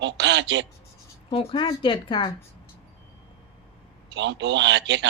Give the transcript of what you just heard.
657 657ค่ะ สองตัว57